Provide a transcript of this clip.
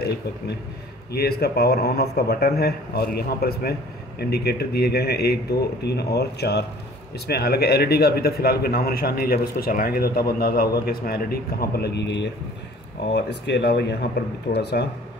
एक वक्त में। ये इसका power on off का बटन है और यहाँ पर इसमें इंडिकेटर दिए गए हैं 1, 2, 3 और 4। इसमें हालांकि एलईडी का अभी तक फ़िलहाल कोई नामो निशान नहीं है, जब इसको चलाएंगे तो तब अंदाज़ा होगा कि इसमें एलईडी कहाँ पर लगी गई है। और इसके अलावा यहाँ पर भी थोड़ा सा।